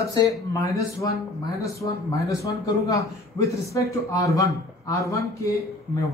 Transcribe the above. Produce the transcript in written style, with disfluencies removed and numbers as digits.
सबसे -1 -1 -1 करूंगा with respect to R1, R1 के मैं।